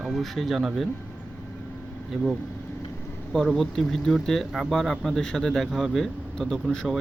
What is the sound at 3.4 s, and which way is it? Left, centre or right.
Speech, centre.